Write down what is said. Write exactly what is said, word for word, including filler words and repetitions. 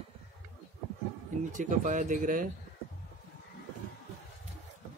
नीचे का पाया देख रहे हैं।